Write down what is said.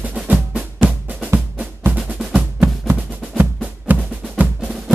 (no speech)